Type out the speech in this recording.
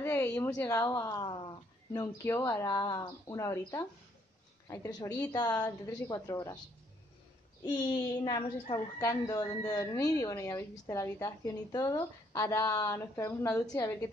Y hemos llegado a Nong Khiaw hará una horita. Hay 3 horitas, de 3 y 4 horas. Y nada, hemos estado buscando dónde dormir y bueno, ya habéis visto la habitación y todo. Ahora nos pegamos una ducha y a ver qué